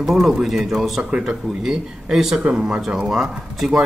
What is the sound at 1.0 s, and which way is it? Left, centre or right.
Speech, centre.